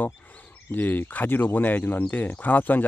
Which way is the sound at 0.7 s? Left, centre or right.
Left.